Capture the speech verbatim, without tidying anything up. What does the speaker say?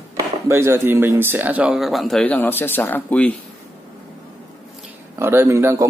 Bây giờ thì mình sẽ cho các bạn thấy rằng nó sẽ sạc ắc quy. Ở đây mình đang có.